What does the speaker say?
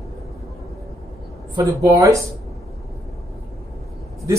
For the boys, this